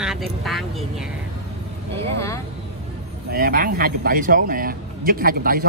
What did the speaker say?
Đem tan về nhà. Vậy đó hả? Nè bán 20 tờ số nè, dứt 20 tờ số.